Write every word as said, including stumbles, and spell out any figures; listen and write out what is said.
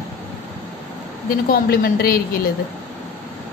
ഇതിന് കോംപ്ലിമെന്ററി ആയിരിക്കില്ലേ ഇത്?